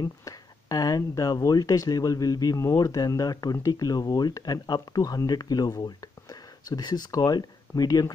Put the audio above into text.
and the voltage level will be more than the 20 kilovolt and up to 100 kilovolt. So this is called medium.